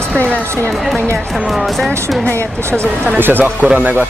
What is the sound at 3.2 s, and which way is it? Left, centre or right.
Speech, right.